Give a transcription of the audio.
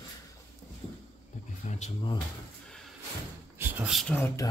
Let me find some more stuff stored down.